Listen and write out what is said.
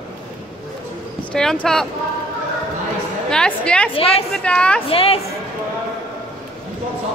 Stay on top. Nice, yes, work the dash. Yes.